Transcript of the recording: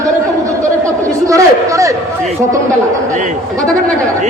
ধরে, কবুতর ধরে, কত কিছু ধরে প্রথম বেলা। কথা কেন না কেন?